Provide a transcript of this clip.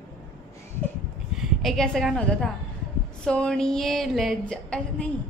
एक ऐसा गाना होता था, सोनिए ले जा, ऐसे नहीं।